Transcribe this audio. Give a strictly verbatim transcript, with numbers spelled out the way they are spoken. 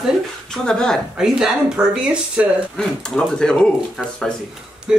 It's not that bad. Are you that impervious to... Mm, I love the taste. Oh, that's spicy.